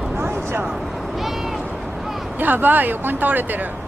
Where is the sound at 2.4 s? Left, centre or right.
Right.